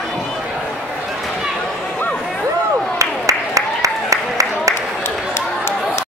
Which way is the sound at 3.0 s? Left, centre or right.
Right.